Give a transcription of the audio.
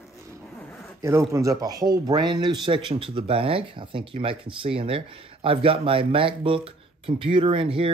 It opens up a whole brand new section to the bag. I think you might can see in there. I've got my MacBook computer in here.